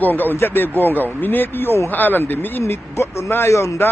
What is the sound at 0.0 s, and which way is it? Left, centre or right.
Speech, left.